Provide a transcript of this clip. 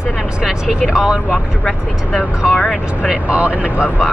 And I'm just gonna take it all and walk directly to the car and just put it all in the glove box.